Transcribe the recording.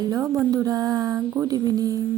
Hello বন্ধুরা, good evening.